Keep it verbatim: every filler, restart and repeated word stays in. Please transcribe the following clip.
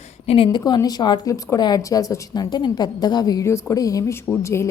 నేను ఎందుకు అన్ని షార్ట్ క్లిప్స్ కూడా యాడ్ చేయాల్సి వచ్చిందంటే, నేను పెద్దగా వీడియోస్ కూడా ఏమీ షూట్ చేయలేదు.